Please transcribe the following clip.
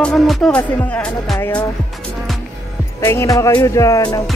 Hawakan mo to kasi mga ano tayo. Pahingi naman kayo dyan ng